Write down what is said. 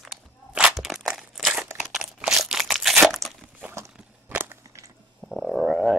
Alright.